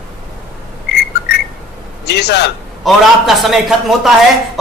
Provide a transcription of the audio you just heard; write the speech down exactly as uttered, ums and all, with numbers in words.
जी sir. और आपका समय खत्म होता है।